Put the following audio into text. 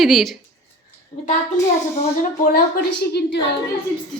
দিদির। তুমি তাড়াতাড়ি আসো, তোমার জন্য পোলাও করেছি কিন্তু।